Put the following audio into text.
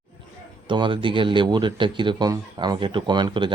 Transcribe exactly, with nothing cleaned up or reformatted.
তোমাদের দিকে লেবুর রেটটা কীরকম আমাকে একটু কমেন্ট করে।